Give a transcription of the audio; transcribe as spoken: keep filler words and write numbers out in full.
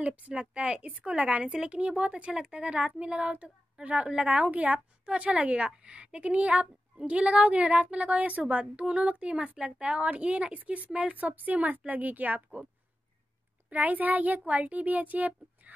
Lips लगता है इसको लगाने से, लेकिन ये बहुत अच्छा लगता है। अगर रात में लगाओ तो लगाओगे आप तो अच्छा लगेगा, लेकिन ये आप ये लगाओगे ना, रात में लगाओ या सुबह, दोनों वक्त ये मस्त लगता है। और ये ना इसकी स्मेल सबसे मस्त लगेगी आपको। प्राइस है ये, क्वालिटी भी अच्छी है।